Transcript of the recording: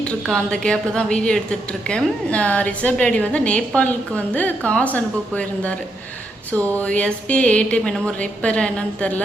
இருக்கா அந்த கேப்பில் தான் வீடியோ எடுத்துகிட்டு இருக்கேன். ரிஷப் டேடி வந்து நேபாளுக்கு வந்து காசு அனுப்ப போயிருந்தார். So SBI ATM என்னமோ ரிப்பேராக என்னன்னு தெரில.